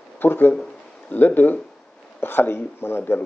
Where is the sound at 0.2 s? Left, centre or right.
Left.